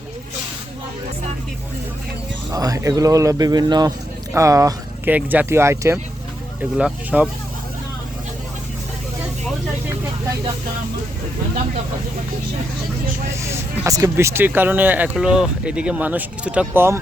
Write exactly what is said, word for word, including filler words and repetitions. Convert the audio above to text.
আহ, এগুলো হলো বিভিন্ন কেক জাতীয় আইটেম, এগুলো সব। আজকে বৃষ্টির কারণে এগুলো এদিকে মানুষ কিছুটা কম।